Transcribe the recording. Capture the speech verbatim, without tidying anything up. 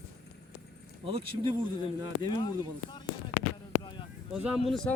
Balık şimdi vurdu demin ha. Demin vurdu balık. O zaman bunu sen.